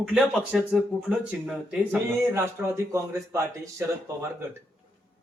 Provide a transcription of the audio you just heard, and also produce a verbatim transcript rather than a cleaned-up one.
कुठल्या पक्षाचं कुठलं चिन्ह ते सांगा. मी राष्ट्रवादी काँग्रेस पार्टी, शरद पवार गट.